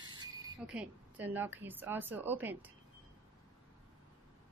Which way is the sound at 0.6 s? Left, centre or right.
Centre.